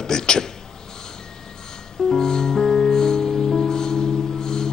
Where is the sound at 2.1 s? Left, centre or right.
Centre.